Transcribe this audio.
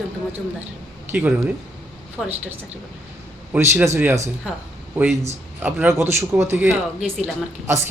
মজুমদার। কি করে উনি? ফরেস্টার চাকরি করে। উনি শিলাছড়ি আছে? হ্যাঁ। ওই আপনারা গত শুক্রবার থেকে হ্যাঁ, গেছিলাম আর কি। আজকে।